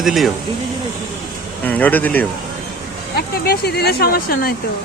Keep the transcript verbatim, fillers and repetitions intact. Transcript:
দিলেই হবে। হুম, ওটা দিলেই হবে। একটা বেশি দিলে সমস্যা নাই তো।